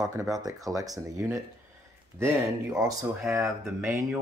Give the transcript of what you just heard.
Talking about that collects in the unit. Then you also have the manual.